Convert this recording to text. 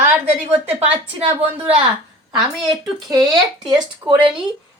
আর দেরি করতে পারছি না বন্ধুরা, আমি একটু খেয়ে টেস্ট করে নিই।